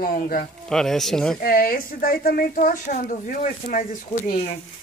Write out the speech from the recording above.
Longa. Parece, né? Esse daí também tô achando, viu? Esse mais escurinho.